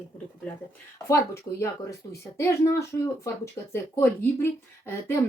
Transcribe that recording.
Буду купляти. Фарбочкою я користуюся теж нашою. Фарбочка це Колібрі, темна.